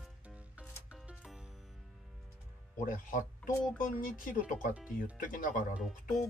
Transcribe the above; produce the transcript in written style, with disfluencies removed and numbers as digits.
俺8等分に切るとかって言っときながら6等